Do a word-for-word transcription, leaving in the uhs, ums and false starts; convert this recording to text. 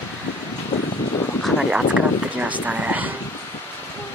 かなり暑くなってきましたね。